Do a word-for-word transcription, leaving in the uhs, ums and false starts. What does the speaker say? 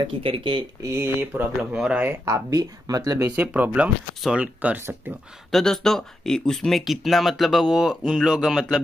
की करके ये प्रॉब्लम हो रहा है, आप भी मतलब ऐसे प्रॉब्लम सॉल्व कर सकते हो। तो दोस्तों उसमें कितना मतलब वो उन लोग मतलब।